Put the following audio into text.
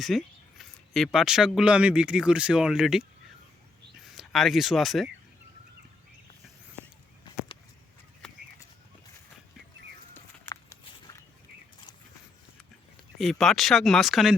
এই পাট শাকগুলো আমি বিক্রি করছি অলরেডি, আর কিছু আছে। এই পাট শাক মাঝখানে।